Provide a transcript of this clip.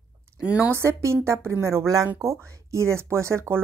No se pinta primero blanco y después el color.